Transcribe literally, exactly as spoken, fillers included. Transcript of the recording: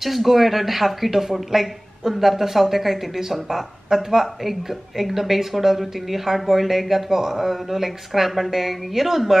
Just go ahead and have keto food. Like ಒಂದು ಅರ್ಧ ಸೌತೆಕಾಯಿ ತಿನ್ನಿ ಸ್ವಲ್ಪ, ಅಥವಾ ಎಗ್ ಎಗ್ನ ಬೇಯಿಸ್ಕೊಂಡಾದ್ರೂ ತಿನ್ನಿ, hard boiled egg ಅಥವಾ ಏನೋ ಲೈಕ್ ಸ್ಕ್ರಾಂಬಲ್ಡ್ ಎಗ್ ಏನೋ ಒಂದು.